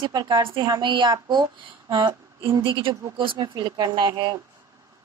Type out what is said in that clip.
इसी प्रकार से हमें ये आपको हिंदी की जो बुक है उसमें फिल करना है।